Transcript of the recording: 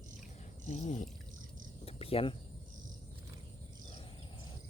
นี่ ตะเพียน